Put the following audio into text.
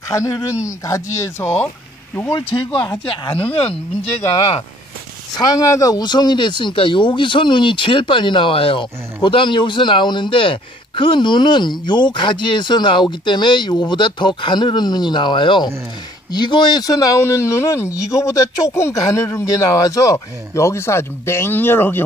가늘은 가지에서 요걸 제거하지 않으면 문제가, 상아가 우성이 됐으니까 여기서 눈이 제일 빨리 나와요. 그 다음 여기서 나오는데 그 눈은 요 가지에서 나오기 때문에 요거보다 더 가늘은 눈이 나와요. 이거에서 나오는 눈은 이거보다 조금 가늘은 게 나와서 여기서 아주 맹렬하게.